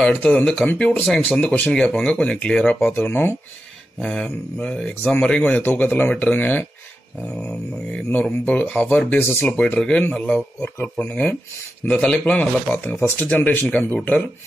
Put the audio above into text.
அடுத்தது வந்து computer science வந்து கொஷின் கேட்பாங்க, கொஞ்சம் கிளியராக பார்த்துக்கணும். எக்ஸாம் வரையும் கொஞ்சம் தூக்கத்தெல்லாம் விட்டுருங்க. இன்னும் ரொம்ப ஹவர் பேசிஸில் போயிட்டுருக்கு, நல்லா ஒர்க் அவுட் பண்ணுங்கள். இந்த தலைப்பெலாம் நல்லா பார்த்துங்க. First generation computer.